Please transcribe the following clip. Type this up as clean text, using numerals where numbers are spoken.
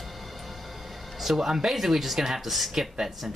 So I'm basically just gonna have to skip that central.